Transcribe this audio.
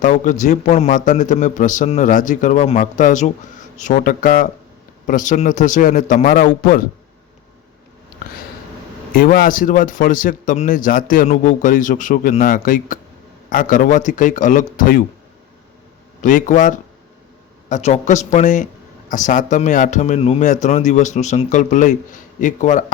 કે જે પણ માતાને તમે પ્રસન્ન રાજી કરવા માગતા હશો, 100% પ્રસન્ન થશે અને તમારા ઉપર એવા આશીર્વાદ ફળશે કે તમને જાતે અનુભવ કરી શકશો કે ના, કંઈક આ કરવાથી કંઈક અલગ થયું. તો એકવાર આ ચોક્કસપણે આ સાતમે, આઠમે, નવમે આ 3 દિવસનો સંકલ્પ લઈ એકવાર.